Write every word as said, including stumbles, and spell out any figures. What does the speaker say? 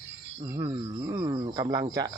อื้อหือกำลังจะ